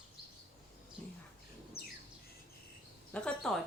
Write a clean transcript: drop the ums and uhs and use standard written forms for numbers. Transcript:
นี่ค่ะ แล้วก็ต่อ